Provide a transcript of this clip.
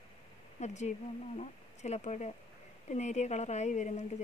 നിർജീവമാണ്. ചിലപ്പോൾ നേരിയ കളറായി വരുന്നുണ്ട്.